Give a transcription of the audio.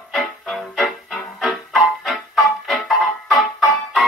(no speech)